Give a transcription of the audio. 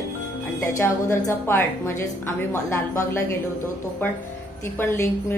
आणि त्याच्या अगोदरचा पार्ट म्हणजेच आम्ही लालबागला गेलो होतो, ती पण लिंक मी.